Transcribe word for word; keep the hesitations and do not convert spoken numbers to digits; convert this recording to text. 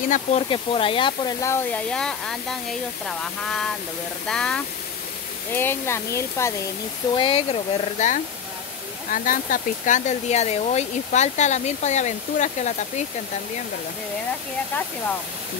Porque por allá, por el lado de allá, andan ellos trabajando, ¿verdad? En la milpa de mi suegro, ¿verdad? Andan tapiscando el día de hoy y falta la milpa de aventuras que la tapisquen también, ¿verdad? De veras que ya casi vamos.